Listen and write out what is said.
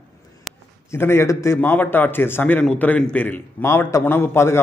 இதனையடுத்து மாவட்ட ஆட்சியர் சமீரன் உத்தரவின் பேரில் மாவட்ட உணவு பாதுகாப்பு.